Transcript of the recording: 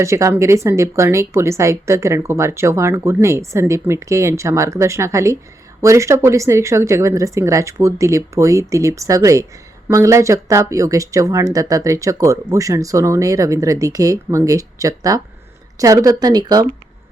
कामगिरी संदीप कर्णिक, पोलीस आयुक्त किरणकुमार चव्हाण, गुन्हे संदीप मिटके यांच्या मार्गदर्शनाखाली वरिष्ठ पोलीस निरीक्षक जगवेंद्र सिंग राजपूत, दिलीप भोई, दिलीप सगळे, मंगला जगताप, योगेश चव्हाण, दत्तात्रय चकोर, भूषण सोनवणे, रवींद्र दिघे, मंगेश जगताप, चारुदत्त निकम.